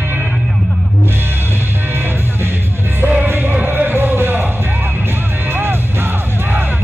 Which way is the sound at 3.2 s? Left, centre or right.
Right.